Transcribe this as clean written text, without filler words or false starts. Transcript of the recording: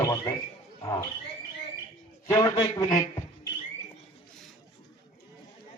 हा, शेवटचा एक मिनिट.